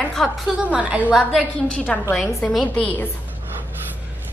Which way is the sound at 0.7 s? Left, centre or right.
Centre.